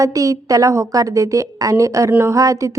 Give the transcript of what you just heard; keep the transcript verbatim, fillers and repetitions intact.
ती त्याला होकार देते आणि अर्णव हा तिथून.